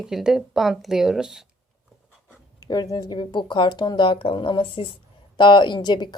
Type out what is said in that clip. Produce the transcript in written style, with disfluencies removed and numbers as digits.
Şekilde bantlıyoruz. Gördüğünüz gibi bu karton daha kalın ama siz daha ince bir